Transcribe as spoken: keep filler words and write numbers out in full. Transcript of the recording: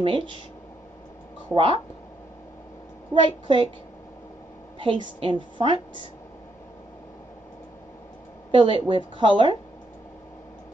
Image, crop, right click, paste in front, fill it with color.